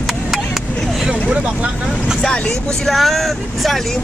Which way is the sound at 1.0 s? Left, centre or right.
Centre.